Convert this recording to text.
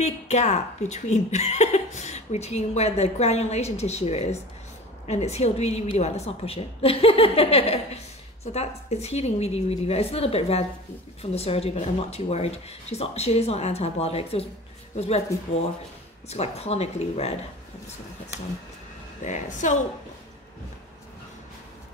Big gap between where the granulation tissue is, and it's healed really, really well. Let's not push it. So it's healing really, really well. It's a little bit red from the surgery, but I'm not too worried. She is on antibiotics. It was red before. It's like chronically red. I'm just gonna put some there. So.